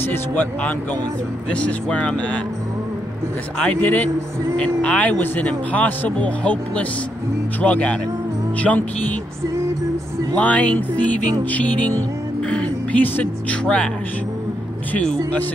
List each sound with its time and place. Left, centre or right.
0.0 s speech: left
3.5 s speech: centre
10.3 s speech: centre